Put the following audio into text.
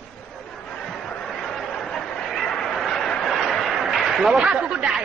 Maxaa kugu dhacay?